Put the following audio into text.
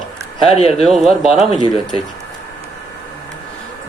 Her yerde yol var. Bana mı geliyorsun tek?